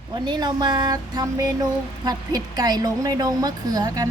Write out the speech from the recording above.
วันนี้เรามาทำเมนูผัดเผ็ดไก่หลงในดงมะเขือกัน